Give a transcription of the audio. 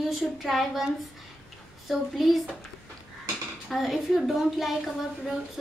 You should try once. So please, if you don't like our product, so